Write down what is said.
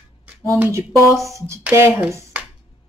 Homem de posse, de terras.